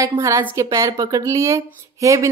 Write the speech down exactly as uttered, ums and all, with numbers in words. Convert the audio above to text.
महाराज के पैर पकड़ लिए। हे।